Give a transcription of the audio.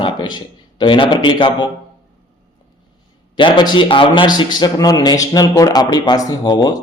આપે છે, તો એના પર ક્લિક આપો. ત્યાર પછી આવનાર શિક્ષકનો નેશનલ કોડ આપણી પાસે હોવો.